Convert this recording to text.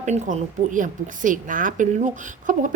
เป็นของหลวงปู่เอี่ยมปลุกเสกนะ เป็นลูกเขาบอกว่า